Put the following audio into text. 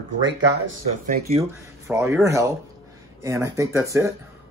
Great guys, so thank you for all your help. And I think that's it.